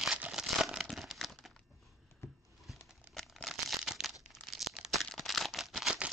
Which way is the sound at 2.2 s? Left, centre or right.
Left.